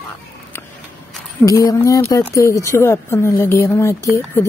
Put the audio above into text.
ഗിയറിന് പ്രത്യേകിച്ച് കുഴപ്പമൊന്നുമില്ല. ഗിയർ മാറ്റി പുതിയ.